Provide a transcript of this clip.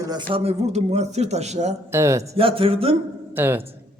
Sami vurdum buna sırt aşağı. Evet. Yatırdım. Evet.